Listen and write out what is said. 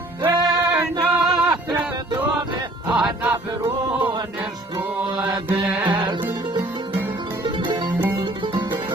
E na tregtove, a na prunë Shkodër.